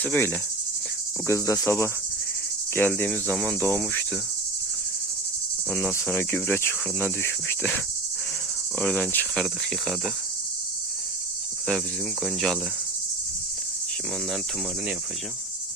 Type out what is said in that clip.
Böyle. Bu kız da sabah geldiğimiz zaman doğmuştu. Ondan sonra gübre çukuruna düşmüştü. Oradan çıkardık, yıkadık. Bu da bizim Goncalı. Şimdi onların tımarını yapacağım.